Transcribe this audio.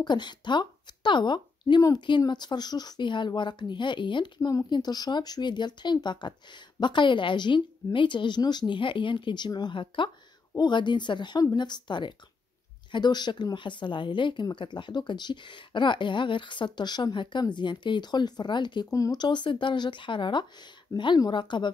وكنحطها في الطاوه اللي ممكن ما تفرشوش فيها الورق نهائيا، كما ممكن ترشوها بشوية ديال الطحين فقط. بقايا العجين ما يتعجنوش نهائيا، كيتجمعوا هكا وغادي نسرحهم بنفس الطريقة. هذا هو الشكل المحصل عليه كما كتلاحظوا، كتجي رائعة، غير خصها ترشم هكا مزيان. كيدخل الفران اللي كيكون متوسط درجه الحرارة مع المراقبة.